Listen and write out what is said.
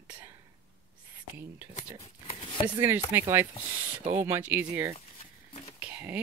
Skein twister. This is going to just make life so much easier. Okay.